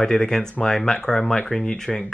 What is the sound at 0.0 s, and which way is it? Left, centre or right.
Speech, centre.